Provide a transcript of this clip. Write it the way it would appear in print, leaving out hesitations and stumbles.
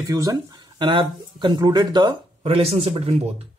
Diffusion, and I have concluded the relationship between both.